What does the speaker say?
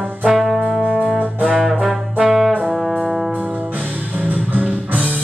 (no speech)